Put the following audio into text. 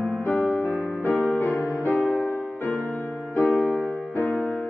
(no speech)